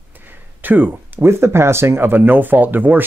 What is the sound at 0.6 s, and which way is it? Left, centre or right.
Speech, right.